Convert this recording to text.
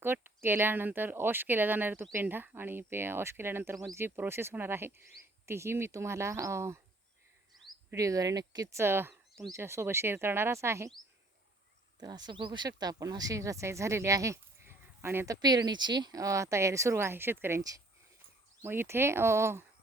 Cut केल्यानंतर wash केला जाणार तो पेंढा आणि वॉश केल्यानंतर मग जी प्रोसेस होणार आहे तीही मी तुम्हाला व्हिडिओद्वारे नक्कीच तुमच्यासोबत शेअर करणारच आहे. तर असं बघू शकता आपण, अशी रचाई झालेली आहे आणि आता पेरणीची तयारी सुरू आहे शेतकऱ्यांची. मग इथे.